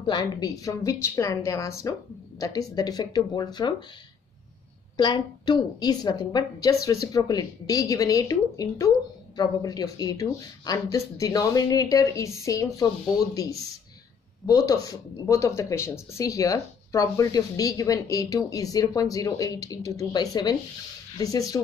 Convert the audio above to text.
Plant B. From which plant they have asked, no? That is the defective bolt from plant 2 is nothing but just reciprocal D given A2 into probability of A2, and this denominator is same for both these, both of the questions. See here, probability of D given A2 is 0.08 into 2 by 7. This is 2.